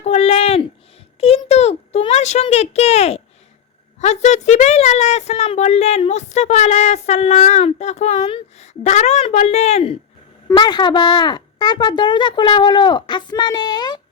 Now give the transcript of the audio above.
করলেন, কিন্তু তোমার সঙ্গে কে? হযরত জিবরাইল আলাইহিস সালাম বললেন, মুস্তাফা আলাইহিস সালাম। তখন দারোয়ান বললেন, মারহাবা। তারপর দরজা খোলা হলো। আসমানে।